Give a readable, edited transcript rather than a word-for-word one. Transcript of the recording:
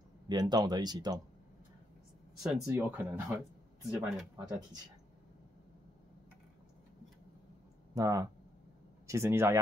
联动的一起动，甚至有可能它会直接把你的发夹提起来。那其实你只要压。